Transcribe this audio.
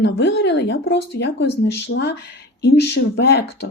Вигоріла, я просто якось знайшла інший вектор.